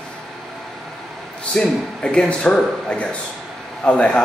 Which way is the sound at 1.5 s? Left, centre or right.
Centre.